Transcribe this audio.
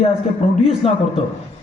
আজকে প্রডিউস না করতো।